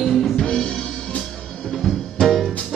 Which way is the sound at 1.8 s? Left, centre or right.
Centre.